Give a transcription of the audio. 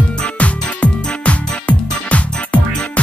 (no speech)